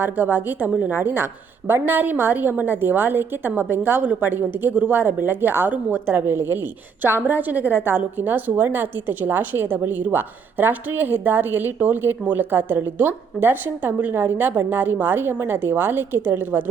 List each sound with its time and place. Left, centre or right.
0.0 s a woman's voice: right